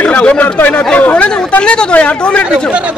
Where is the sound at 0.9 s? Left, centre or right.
Left.